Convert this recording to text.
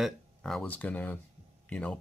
I was gonna, you know,